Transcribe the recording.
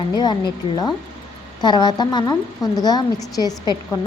అన్నిటిలో. తర్వాత మనం ముందుగా మిక్స్ చేసి పెట్టుకున్న.